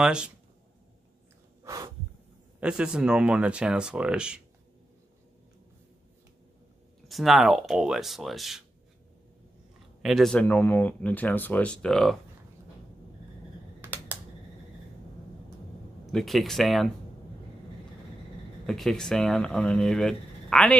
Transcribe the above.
Switch. This is a normal Nintendo Switch. It's not an OLED Switch. It is a normal Nintendo Switch, though. The kickstand. The kickstand underneath it. I need.